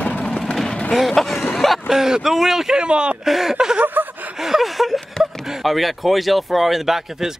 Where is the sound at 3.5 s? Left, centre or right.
Centre.